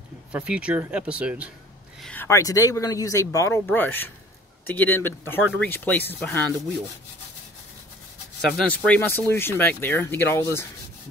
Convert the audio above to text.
for future episodes. Alright, today we're going to use a bottle brush to get in the hard to reach places behind the wheel. So I've done spray my solution back there to get all this